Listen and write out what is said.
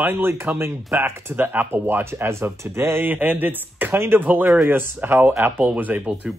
Finally coming back to the Apple Watch as of today, and it's kind of hilarious how Apple was able to